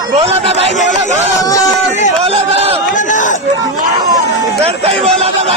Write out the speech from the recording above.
बोला था भाई, बोला था, बोला था, फिर से ही बोला था।